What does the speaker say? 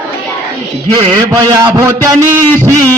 घे बया भोत्यानी.